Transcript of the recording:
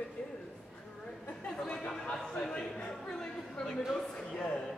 It is. Right. For like a hot second. For like middle school. Yeah.